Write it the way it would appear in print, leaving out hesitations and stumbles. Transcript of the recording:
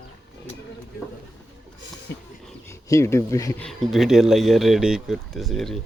YouTube video লাগিয়ে ready করতেছে রে।